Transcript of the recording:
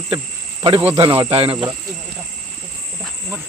పడిపోద్ది అనమాట ఆయన కూడా.